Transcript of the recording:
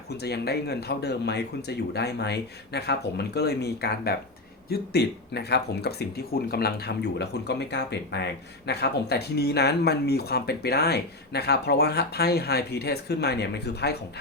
คุณจะยังได้เงินเท่าเดิมไหมคุณจะอยู่ได้ไหมนะครับผมมันก็เลยมีการแบบยึดติดนะครับผมกับสิ่งที่คุณกำลังทำอยู่แล้วคุณก็ไม่กล้าเปลี่ยนแปลงนะครับผมแต่ทีนี้นั้นมันมีความเป็นไปได้นะครับเพราะว่าไพ่ High Priestess ขึ้นมาเนี่ยมันคือไพ่ของ